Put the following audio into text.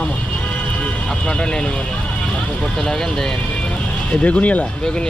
আপনারটা নিয়ে নেবেন, আপনি করতে লাগেন দেন। এই বেগুনিওয়ালা? বেগুনি।